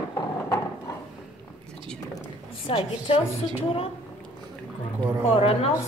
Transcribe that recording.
Sagittal sutura, coronal.